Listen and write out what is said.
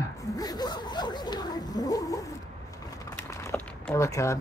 هذا كان.